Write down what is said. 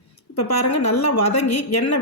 இப்போ பாருங்கள், நல்லா வதங்கி எண்ணெய்.